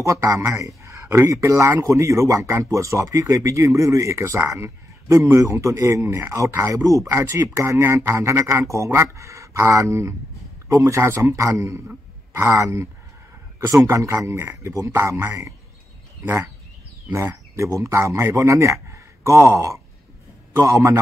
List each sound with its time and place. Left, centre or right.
0.0 s speech: right
6.1 s speech: right
6.6 s speech: right
7.2 s speech: right
13.8 s speech: right
17.1 s speech: right